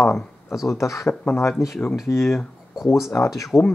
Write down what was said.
Also das schleppt man halt nicht irgendwie großartig rum.